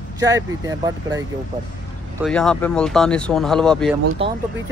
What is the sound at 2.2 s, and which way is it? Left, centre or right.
Speech, centre.